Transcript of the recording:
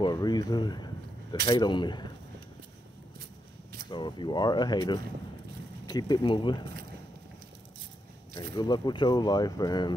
For a reason to hate on me. So if you are a hater, keep it moving. And good luck with your life, and